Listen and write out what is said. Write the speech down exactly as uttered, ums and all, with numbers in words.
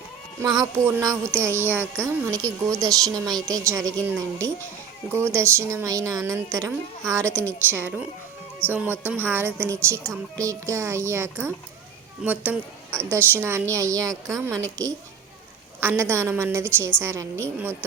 మహాపూర్ణాహుతి అయ్యాక మనకి గోదర్శనం అయితే జరిగిందండి. గోదర్శనం అయిన అనంతరం హారతినిచ్చారు. సో మొత్తం హారతినిచ్చి కంప్లీట్గా అయ్యాక, మొత్తం దర్శనాన్ని అయ్యాక మనకి అన్నదానం అన్నది చేశారండి. మొత్తం.